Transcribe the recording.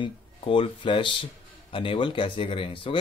Call flash enable कैसे करें। सो।